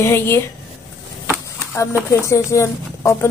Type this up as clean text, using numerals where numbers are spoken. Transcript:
है ये। अब मैं फिर से इसे ओपन।